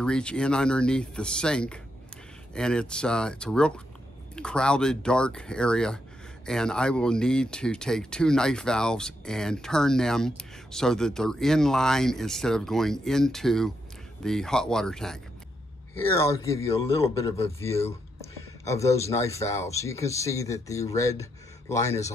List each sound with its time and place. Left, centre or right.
0.0 s a man's voice: centre
17.0 s a man's voice: left
17.6 s a man's voice: centre